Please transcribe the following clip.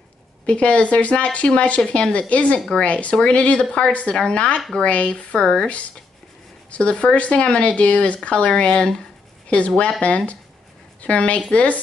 because there's not too much of him that isn't gray. So we're going to do the parts that are not gray first. So the first thing I'm going to do is color in his weapon. So we're going to make this